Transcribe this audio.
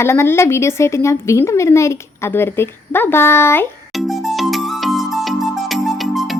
നല്ല നല്ല വീഡിയോസായിട്ട് ഞാൻ വീണ്ടും വരുന്നതായിരിക്കും. അതുവരത്തേക്ക് ബൈ.